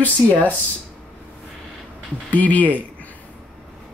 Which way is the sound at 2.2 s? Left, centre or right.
Left.